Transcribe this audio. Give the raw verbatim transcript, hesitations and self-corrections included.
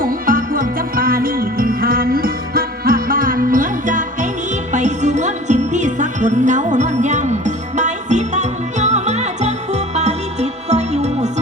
งป่ากวางจำปานี่ถิ่นฐานพัดภาคบ้านเมืองจากไกลนี้ไปสู่เมืองชิมที่สักคนเนานอนยังบายสีตังย่อมาเชิญปูปาลิจิตซอยอยู่